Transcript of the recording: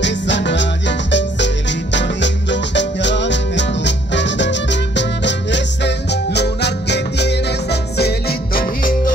A nadie, cielito lindo, ya a mí me toca. Ese lunar que tienes, cielito lindo.